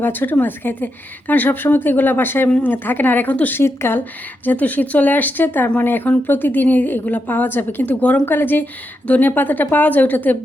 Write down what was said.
বা ছোটো মাছ খাইতে, কারণ সবসময় তো এগুলো বাসায় থাকে না। আর এখন তো শীতকাল, যেহেতু শীত চলে আসছে, তার মানে এখন প্রতিদিনই এগুলো পাওয়া যাবে। কিন্তু গরমকালে যে ধনিয়া পাতাটা পাওয়া যায় ওটাতে।